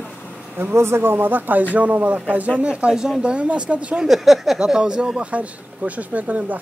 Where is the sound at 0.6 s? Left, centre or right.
Right.